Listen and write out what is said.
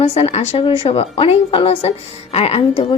আছেন? আশা করি সবাই অনেক ভালো আছেন। আর আমি তো।